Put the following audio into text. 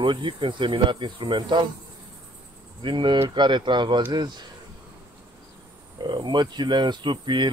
Logic, înseminat instrumental, din care transvazez măcile în stupii.